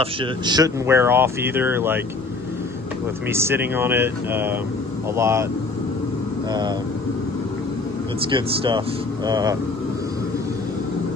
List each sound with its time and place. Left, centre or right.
0.0 s speech: centre
3.3 s speech: centre
8.3 s speech: centre